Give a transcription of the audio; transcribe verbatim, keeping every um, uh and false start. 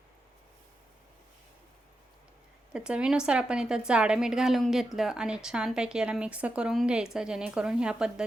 तर चवीनुसार आपण इथं जाडं मीठ घालून घेतलं आणि छानपैकी याला मिक्स करून घ्यायचं, जेणेकरून ह्या पद्धती.